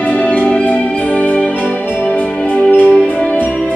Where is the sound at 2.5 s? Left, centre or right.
Left.